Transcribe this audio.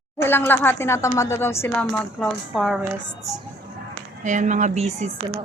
Silang lahat, tinatamad na daw sila mag cloud forest. Ayan, mga busy sila.